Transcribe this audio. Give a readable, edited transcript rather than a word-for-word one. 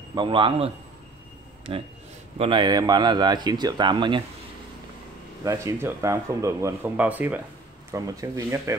Bóng loáng luôn. Đấy. Con này em bán là giá 9,8 triệu mà nhé. Giá 9,8 triệu, không đổi nguồn, không bao ship ạ. Còn một chiếc duy nhất đây.